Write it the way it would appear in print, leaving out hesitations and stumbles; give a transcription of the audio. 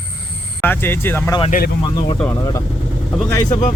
ആ ചേച്ചി നമ്മുടെ വണ്ടിയിൽ ഇപ്പം വന്ന ഓട്ടമാണ് കേട്ടോ. അപ്പം ഗൈസ്, അപ്പം